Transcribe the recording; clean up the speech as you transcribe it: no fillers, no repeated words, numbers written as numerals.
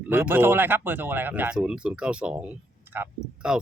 เบอร์โทรอะไรครับเบอร์โทรอะไรครับอาจารย์ 0092 ครับ 9